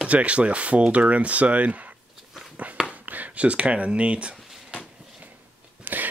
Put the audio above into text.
It's actually a folder inside, which is kind of neat.